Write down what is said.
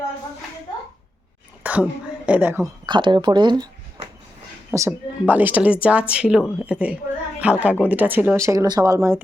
তো এই দেখো খাটের ওপরে সব বালিশ টালিশ যা ছিল, এতে হালকা গদিটা ছিল, সেগুলো সব আলমারিতে।